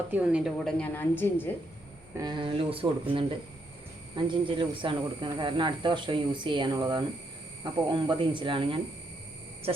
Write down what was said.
31-ന്റെ കൂടെ ഞാൻ 5 inch loose കൊടുക്കുന്നുണ്ട്. 5 ഇഞ്ച് ലൂസാണ് കൊടുക്കുന്നത്, കാരണം അടുത്ത വർഷം യൂസ് ചെയ്യാനുള്ളതാണ്. അപ്പോൾ 9 ഇഞ്ചിലാണ് ഞാൻ.